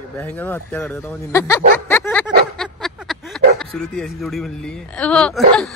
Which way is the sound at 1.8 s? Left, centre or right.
Centre.